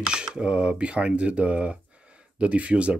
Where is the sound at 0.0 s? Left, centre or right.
Centre.